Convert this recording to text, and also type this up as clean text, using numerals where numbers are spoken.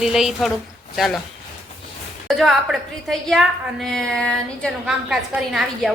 લઈ થોડુંક. ચાલો, જો આપણે ફ્રી થઈ ગયા અને નીચેનું કામકાજ કરીને આવી ગયા.